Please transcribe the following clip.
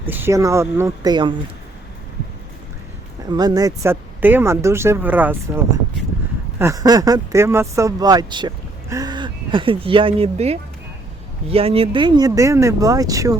Ще на одну тему. Мене ця тема дуже вразила. Тема собачок. Я ніде не бачу.